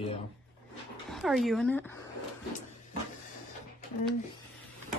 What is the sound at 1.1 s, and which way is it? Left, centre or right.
Speech, centre.